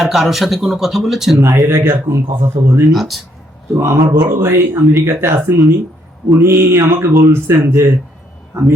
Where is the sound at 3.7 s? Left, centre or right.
Right.